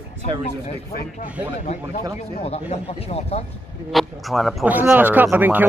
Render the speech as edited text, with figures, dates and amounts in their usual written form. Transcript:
Terrorism's a big thing. People want to kill us, yeah. Trying to pull the terrorism one.